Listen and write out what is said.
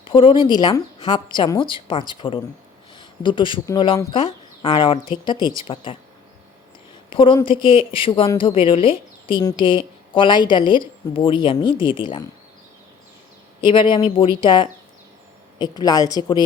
ফোড়নে দিলাম হাফ চামচ পাঁচ ফোড়ন, দুটো শুকনো লঙ্কা আর অর্ধেকটা তেজপাতা। ফোড়ন থেকে সুগন্ধ বেরোলে তিনটে কলাই ডালের বড়ি আমি দিয়ে দিলাম। এবারে আমি বড়িটা একটু লালচে করে।